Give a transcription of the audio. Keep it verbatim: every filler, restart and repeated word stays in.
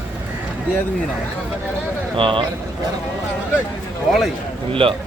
ഇത് ഏത് മീനാണ്? ആ. കോളൈ. ഇല്ല.